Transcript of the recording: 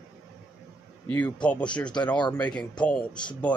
You publishers that are making pulps, but